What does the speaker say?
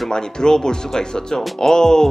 많이 들어볼 수가 있었죠.